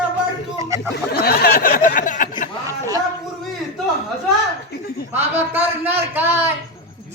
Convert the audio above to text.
तू माझ्या पूर्वी इथं हजार. बाबा, करणार काय?